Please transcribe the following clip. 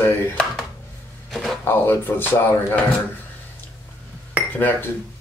A outlet for the soldering iron connected.